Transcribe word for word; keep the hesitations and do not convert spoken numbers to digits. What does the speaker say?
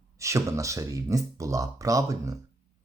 щоб наша рівність була правильною.